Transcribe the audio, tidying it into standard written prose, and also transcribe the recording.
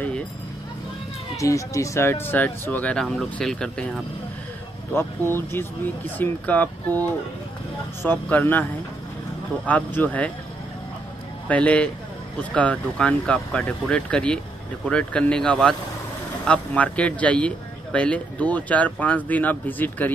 ये jeans, T shirt, shirts वगैरह हम लोग सेल करते हैं यहाँ पर। तो आपको जिस भी किस्म का आपको शॉप करना है तो आप जो है पहले उसका दुकान का आपका डेकोरेट करिए। डेकोरेट करने के बाद आप मार्केट जाइए, पहले 2, 4, 5 दिन आप विजिट करिए।